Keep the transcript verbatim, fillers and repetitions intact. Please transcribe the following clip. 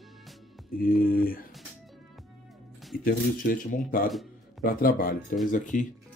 E, e temos o estilete montado para trabalho. Então, esse aqui.